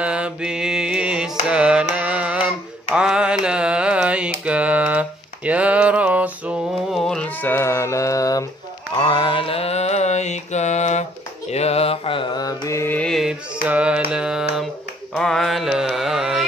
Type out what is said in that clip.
Nabi salam alaika, ya Rasul salam alaika, ya Habib salam alaika.